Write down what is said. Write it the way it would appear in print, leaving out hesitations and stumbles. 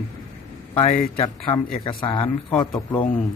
ไปจัดทำเอกสารข้อตกลง